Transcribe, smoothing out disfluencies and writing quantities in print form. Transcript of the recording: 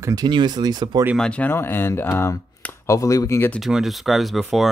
continuously supporting my channel, and hopefully we can get to 200 subscribers before